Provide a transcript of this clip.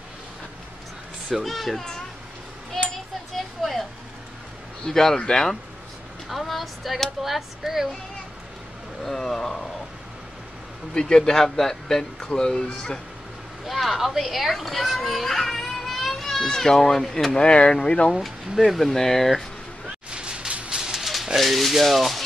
Silly kids. Hey, I need some tinfoil. You got it down? Almost. I got the last screw. Oh. It'd be good to have that vent closed. Yeah, all the air conditioning is going in there, and we don't live in there. There you go.